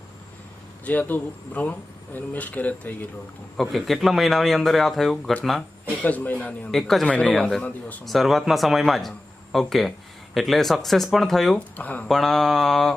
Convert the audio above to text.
જે હતું ભ્રૂણ, એનું મિસકેરેજ થઈ ગયેલું હતું. ઓકે, કેટલા મહિનાની અંદર આ થયું ઘટના? એક જ મહિનાની અંદર. એક જ મહિનાની અંદર? શરૂઆતના દિવસોમાં. શરૂઆતના સમયમાં જ. ઓકે, એટલે સક્સેસ પણ થયું. હા. પણ.